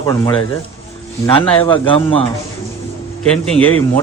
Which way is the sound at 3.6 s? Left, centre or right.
Centre.